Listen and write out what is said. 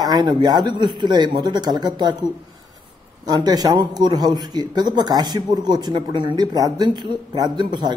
ఆయన వ్యాధిగ్రస్తులై మొదట కలకత్తాకు అంటే శ్యామపుకూర్ హౌస్కి, పిదప కాశీపూర్కు వచ్చినప్పటి నుండి ప్రార్థింపసాగారు.